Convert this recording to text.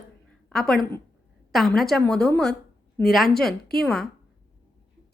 आपण ताम्हणाच्या मधोमध निरांजन किंवा.